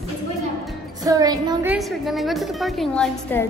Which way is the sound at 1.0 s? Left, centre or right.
Centre.